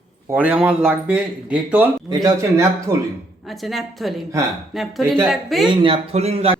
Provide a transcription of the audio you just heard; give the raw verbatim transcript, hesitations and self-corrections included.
পরে আমার লাগবে ডেটল, এটা হচ্ছে ন্যাপথলিন। আচ্ছা, ন্যাপথলিন। হ্যাঁ, ন্যাপথলিন লাগবে। এই ন্যাপথলিন।